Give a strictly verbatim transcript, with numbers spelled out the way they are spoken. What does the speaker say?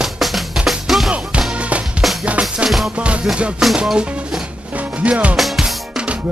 Come on. Gotta say my mom's is up too, Mo. Yo.